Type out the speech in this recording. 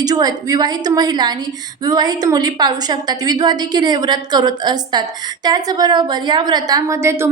विवाहित महिला आणि विवाहित मुली पाळू शकतात. विधवा देखील हे व्रत करत असतात. त्याचबरोबर या व्रतामध्ये.